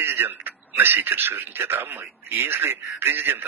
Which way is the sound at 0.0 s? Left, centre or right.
Right.